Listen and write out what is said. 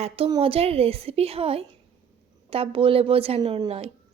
এত মজার রেসিপি হয় তা বলে বোঝানোর নয়।